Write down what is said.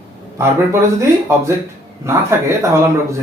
ভার্বের পরে যদি অবজেক্ট না থাকে, তাহলে আমরা বুঝে।